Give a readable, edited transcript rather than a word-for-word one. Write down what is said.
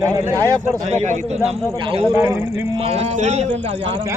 ನ್ಯಾಯ ಕೊಡಿಸ್ಬೇಕಾಗಿತ್ತು. ನಿಮ್ಮ.